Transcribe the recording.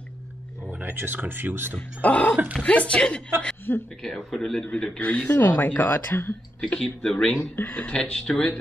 Oh, and I just confused them. Oh, Christian! Okay, I'll put a little bit of grease on here to keep the ring attached to it.